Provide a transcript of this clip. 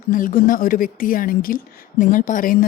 നൽകുന്ന ഒരു വ്യക്തിയാണെങ്കിൽ നിങ്ങൾ പറയുന്നത്.